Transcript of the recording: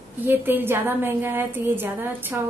ये तेल ज़्यादा महंगा है तो ये ज़्यादा अच्छा।